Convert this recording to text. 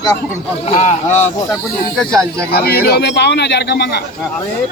हाँ, वीडियो में 52,000 का मांगा।